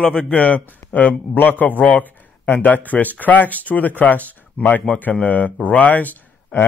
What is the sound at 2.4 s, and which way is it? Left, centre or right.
A man's voice, left.